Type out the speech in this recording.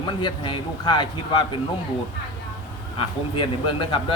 มันเฮ็ดให้ลูกค้าคิดว่าเป็นนมบูด อ่ะผมเพียนในเบื้องนะครับเด้อ